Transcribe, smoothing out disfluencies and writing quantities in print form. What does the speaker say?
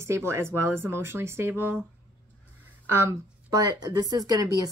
Stable as well as emotionally stable. But this is going to be a